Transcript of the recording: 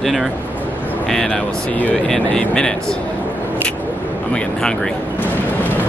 Dinner, and I will see you in a minute. I'm getting hungry.